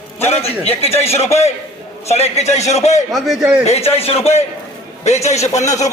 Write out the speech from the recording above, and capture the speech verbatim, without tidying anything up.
एक्केचाळीस रुपये, साडे एक्केचाळीसशे रुपये, बेचाळीस रुपये, बेचाळीसशे पन्नास रुपये.